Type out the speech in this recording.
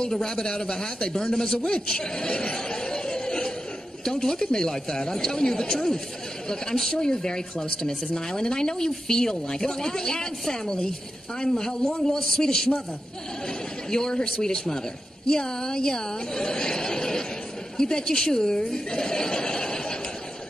Pulled a rabbit out of a hat, they burned him as a witch. Don't look at me like that. I'm telling you the truth. Look, I'm sure you're very close to Mrs. Nyland, and I know you feel like a Well, I am family. I'm her long-lost Swedish mother. You're her Swedish mother. Yeah. You bet you sure.